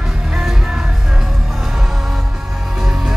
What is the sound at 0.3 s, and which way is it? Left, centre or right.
Music, centre.